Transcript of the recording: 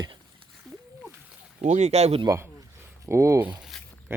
โอ้ ใกล้ๆ พุ้นบ่ โอ้